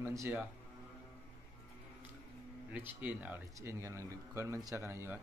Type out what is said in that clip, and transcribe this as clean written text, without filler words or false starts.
Man siya reach in, reach in kanang kuan man siya kanang.